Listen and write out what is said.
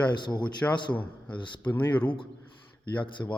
Свого часу, спини, рук, як це важко.